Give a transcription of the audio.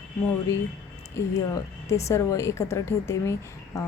मोहरी ते सर्व एकत्र ठेवते मी.